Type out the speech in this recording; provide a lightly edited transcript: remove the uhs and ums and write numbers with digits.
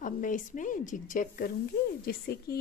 अब मैं इसमें जिग जैग करूँगी जिससे कि।